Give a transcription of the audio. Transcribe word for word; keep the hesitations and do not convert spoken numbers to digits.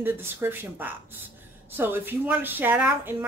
The description box. So if you want a shout out in my